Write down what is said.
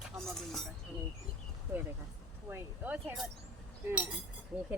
เอามาเบิ่งก่อน ถ้วยเลยค่ะ ถ้วยโอ้ใช่รถ มีแค่